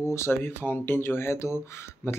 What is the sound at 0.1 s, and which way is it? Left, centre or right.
Speech, left.